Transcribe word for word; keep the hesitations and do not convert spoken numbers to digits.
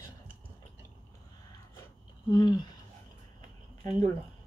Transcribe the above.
Hmm. Endul.